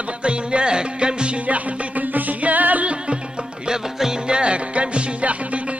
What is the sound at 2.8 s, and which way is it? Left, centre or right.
Music, right.